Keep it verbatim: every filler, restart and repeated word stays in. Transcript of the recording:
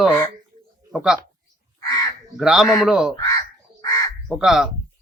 ఒక గ్రామంలో ఒక.